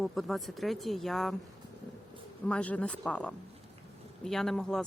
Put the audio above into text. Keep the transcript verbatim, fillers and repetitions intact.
По двадцять третє я майже не спала. Я не могла.